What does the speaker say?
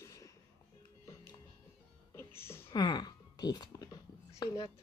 Ha, pis. Sinä.